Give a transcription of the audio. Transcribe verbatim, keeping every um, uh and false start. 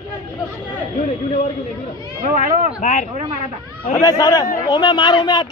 बाहेर. अबे सौरभ, ओम्या मार, ओम्या.